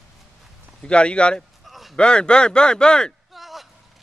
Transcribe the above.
You got it, you got it. Burn, burn, burn, burn.